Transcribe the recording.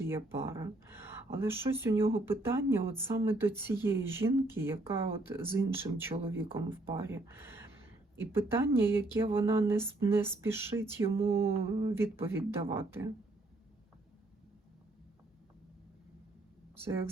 Є пара. Але щось у нього питання от саме до цієї жінки, яка от з іншим чоловіком в парі. І питання, яке вона не спішить йому відповідь давати. Це як